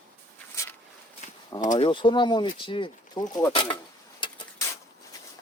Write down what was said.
아, 요 소나무 밑이 좋을 것 같으네요.